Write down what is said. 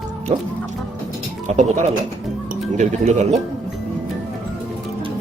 어? 아빠 보고 따라한 거야? 이제 이렇게 돌려서 하는 거?